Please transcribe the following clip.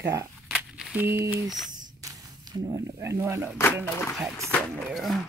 Got these. I know I get another pack somewhere.